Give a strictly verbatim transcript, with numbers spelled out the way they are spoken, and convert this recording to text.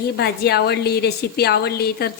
ही भाजी आवडली, रेसिपी आवडली तर.